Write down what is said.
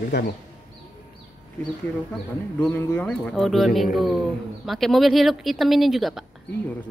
Pertama. Kira-kira kapan ya? 2 minggu yang lewat. Oh, 2 minggu. Make mobil Hilux hitam ini juga, Pak? Iya.